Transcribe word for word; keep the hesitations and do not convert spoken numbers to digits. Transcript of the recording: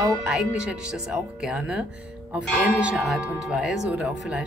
Eigentlich hätte ich das auch gerne, auf ähnliche Art und Weise oder auch vielleicht